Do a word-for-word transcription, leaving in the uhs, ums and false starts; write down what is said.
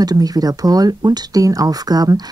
Mich wieder Paul und den Aufgaben,